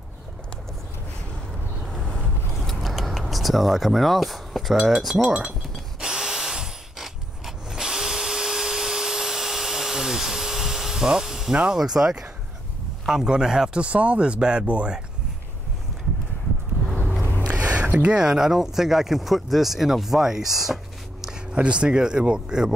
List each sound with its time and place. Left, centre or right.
2.0 s boat: centre
2.6 s speech: centre
5.9 s drill: centre
11.5 s speech: centre
11.8 s speech: centre; by 15.0 s right
17.2 s a sound: left
17.5 s a sound: right
17.9 s speech: centre
21.5 s speech: centre